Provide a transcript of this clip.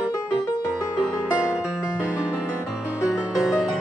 (no speech)